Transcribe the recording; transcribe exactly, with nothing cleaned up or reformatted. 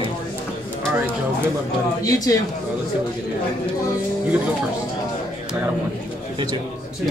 All right, Joe. Good luck, buddy. You too. Uh, let's see what we get here. You get to go first. I got one. Two, two.